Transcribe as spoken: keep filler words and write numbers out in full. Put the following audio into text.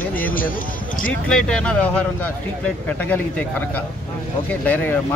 లేదు, ఏం లేదు. స్ట్రీట్ లైట్ అయినా వ్యవహారంగా స్ట్రీట్ లైట్ పెట్టగలిగితే కనుక ఓకే డైరెక్ట్.